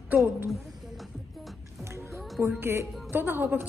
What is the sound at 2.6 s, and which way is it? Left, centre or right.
A woman's voice, right.